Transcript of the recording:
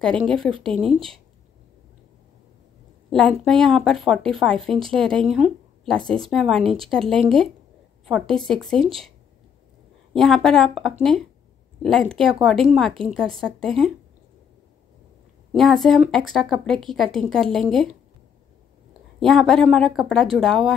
करेंगे 15 inch. Length में यहाँ पर 45 इंच ले रही हूँ, प्लस इसमें 1 इंच कर लेंगे 46 इंच। यहाँ पर आप अपने लेंथ के अकॉर्डिंग मार्किंग कर सकते हैं। यहाँ से हम एक्स्ट्रा कपड़े की कटिंग कर लेंगे। यहाँ पर हमारा कपड़ा जुड़ा हुआ।